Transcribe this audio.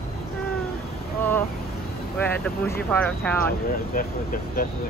Oh, we're at the bougie part of town. Oh, we're definitely.